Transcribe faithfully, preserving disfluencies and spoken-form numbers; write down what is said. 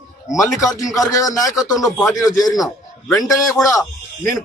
మల్లికార్జున్ ఖర్గే గారి నాయకత్వంలో పార్టీలో చేరిన వెంటనే కూడా నేను.